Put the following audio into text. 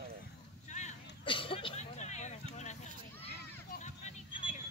Corner, corner, corner.